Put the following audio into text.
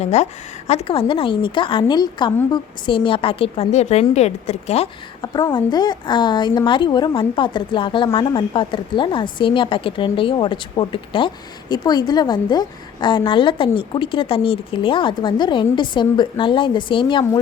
அதுக்கு வந்து நான் இன்றைக்கி அணில் கம்பு சேமியா பேக்கெட் வந்து 2 எடுத்திருக்கேன். அப்புறம் வந்து இந்த மாதிரி ஒரு மண் பாத்திரத்தில், அகலமான மண் பாத்திரத்தில் நான் சேமியா பேக்கெட் ரெண்டையும் உடச்சி போட்டுக்கிட்டேன். இப்போது இதில் வந்து நல்ல தண்ணி, குடிக்கிற தண்ணி இருக்கு இல்லையா, அது வந்து 2 செம்பு நல்லா இந்த சேமியா.